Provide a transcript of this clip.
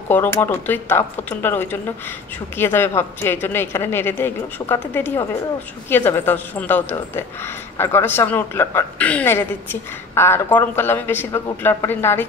গরম আর রোদই তাপ প্রচণ্ড, আর ওই জন্য শুকিয়ে যাবে ভাবছি, এই জন্য এখানে নেড়ে দিয়ে এগুলো শুকাতে দেরি হবে, শুকিয়ে যাবে তো সন্ধ্যা হতে হতে। আর ঘরের সামনে উঠলার পর নেড়ে দিচ্ছি। আর গরমকালে আমি বেশিরভাগ উঠলার পরে নাড়ি।